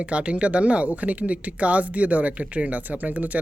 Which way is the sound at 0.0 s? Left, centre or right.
Right.